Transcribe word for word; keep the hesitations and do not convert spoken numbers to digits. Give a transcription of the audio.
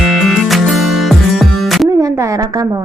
ഇന്ന് ഞാൻ തയ്യാറാക്കാൻ പോകുന്നത്.